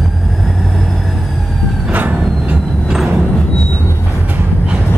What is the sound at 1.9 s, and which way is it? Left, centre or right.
Train, right.